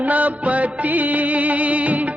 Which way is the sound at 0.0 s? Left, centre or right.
Right.